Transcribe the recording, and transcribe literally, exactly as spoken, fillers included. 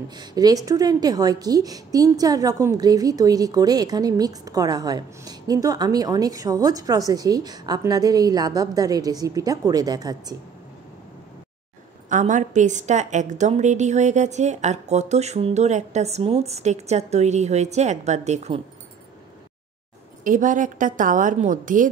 রেস্টুরেন্টে হয় কি, তিন চার রকম গ্রেভি তৈরি করে এখানে মিক্সড করা হয়, কিন্তু আমি অনেক সহজ প্রসেসেই আপনাদের এই লাবাবদারের রেসিপিটা করে দেখাচ্ছি। আমার পেস্টটা একদম রেডি হয়ে গেছে আর কত সুন্দর একটা স্মুথ টেক্সচার তৈরি হয়েছে একবার দেখুন। এবার একটা তাওয়ার মধ্যে।